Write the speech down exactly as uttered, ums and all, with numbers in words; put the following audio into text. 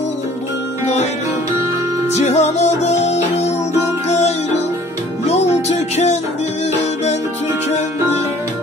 Oldum gayrı, cihana darıldım gayrı. Yol tükendi, ben tükendim.